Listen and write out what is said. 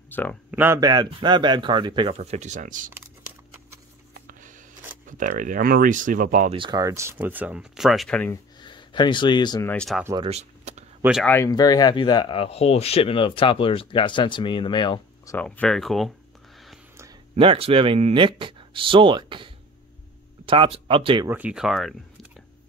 So not bad card to pick up for 50 cents. Put that right there. I'm going to re-sleeve up all these cards with some fresh penny sleeves and nice top loaders, which I am very happy that a whole shipment of top loaders got sent to me in the mail. So very cool. Next, we have a Nick Solak Topps Update rookie card.